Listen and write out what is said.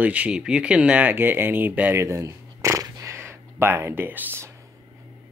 Cheap. You cannot get any better than buying this.